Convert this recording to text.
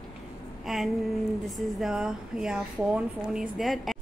And this is the, yeah, phone is there.